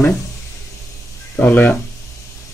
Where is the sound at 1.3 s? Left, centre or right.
Left.